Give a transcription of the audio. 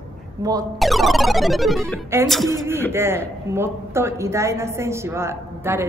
もっと NPB でもっと偉大な選手は誰？